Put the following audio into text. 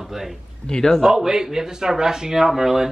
Thing. He does. Oh wait, we have to start rationing out, Merlin.